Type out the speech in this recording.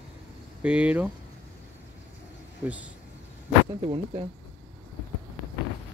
Pero pues bastante bonita.